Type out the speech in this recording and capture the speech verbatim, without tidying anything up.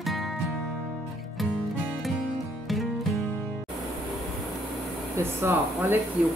Pessoal, olha aqui, eu